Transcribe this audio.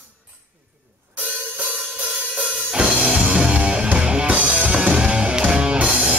(no speech)